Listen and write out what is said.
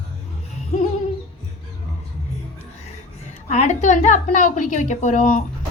அடுத்து வந்து அப்பனாவை குளிக்க வைக்க போகிறோம்.